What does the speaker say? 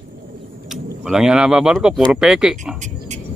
Walang yan nababarko, puro peke.